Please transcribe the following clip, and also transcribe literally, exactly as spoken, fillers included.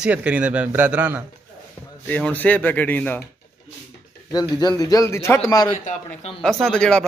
नसीहत करींदे पे बरादराना ते हुण सेब पे कड़ींदा। जल्दी जल्दी जल्दी छट मारो। असां ते जेड़ा।